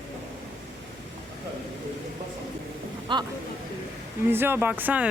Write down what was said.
Aa, Mizo baksana.